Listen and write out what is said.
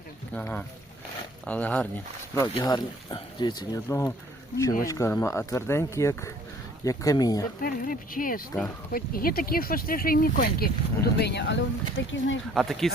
Ага. Але гарні, справді гарні. Дивіться, ні одного червачка нема, а тверденькі, як каміння. Тепер гриб чистий. Так. Хоч є такі, що і міконькі у дубині, але такі, знаєш, А такі.